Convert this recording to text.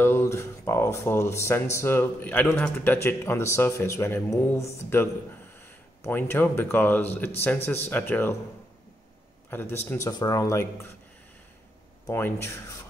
Powerful sensor. I don't have to touch it on the surface when I move the pointer because it senses at a distance of around like 0.